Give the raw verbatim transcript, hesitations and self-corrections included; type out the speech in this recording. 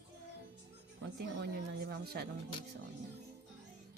Konting onion lang, di ba masyadong mahilig sa onion.